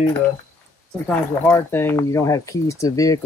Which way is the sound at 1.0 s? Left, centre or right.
Centre.